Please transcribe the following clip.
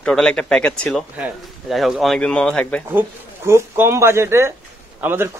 Total একটা package ছিল। হ্যাঁ, যাই হোক, অনেকদিন মনে থাকবে। খুব খুব কম বাজেটে আমাদের।